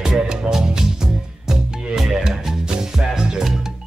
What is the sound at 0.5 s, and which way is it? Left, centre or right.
Music, centre.